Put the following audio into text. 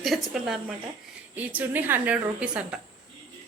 తెచ్చుకున్నాను అనమాట. ఈ చున్నీ 100 రూపీస్ అంట.